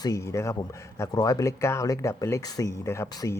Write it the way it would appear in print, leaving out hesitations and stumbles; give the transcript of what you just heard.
4 นะครับผมหลักร้อยเป็นเลข 9 เลขดับเป็นเลข 4 นะครับ4